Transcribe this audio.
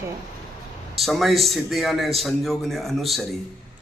સમય, સ્થિતિ અને સંજોગને અનુસરી.